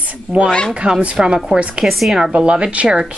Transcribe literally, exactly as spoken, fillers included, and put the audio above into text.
One comes from, of course, Kissy and our beloved Cherokee.